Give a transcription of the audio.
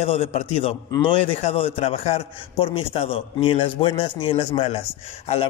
De partido, no he dejado de trabajar por mi estado, ni en las buenas ni en las malas. A la